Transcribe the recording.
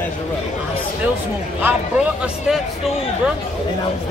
Measure up. I still smoke. I brought a step stool, bro. And I was